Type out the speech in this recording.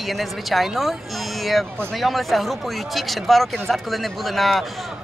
Звичайно, і познайомилися групою Тік ще 2 роки назад, коли вони були на